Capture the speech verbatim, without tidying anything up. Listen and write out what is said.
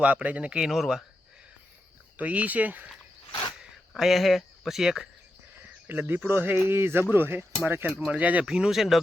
આપણે જેને કહીએ નોરવા, તો એ છે અહીંયા છે. પછી એક એટલે દીપડો છે એ જબરો છે મારા ખ્યાલ પ્રમાણે. જ્યાં જ્યાં ભીનું છે ને.